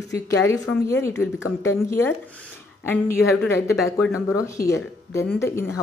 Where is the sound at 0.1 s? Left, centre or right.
Centre.